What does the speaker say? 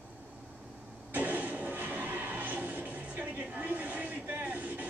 It's gonna get really, really bad.